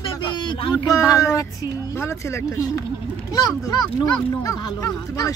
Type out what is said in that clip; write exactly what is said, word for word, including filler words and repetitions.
Baby, good. ভালো আছি। ভালো ছেলে একটা। নো নো, ভালো না। তুমি অনেক।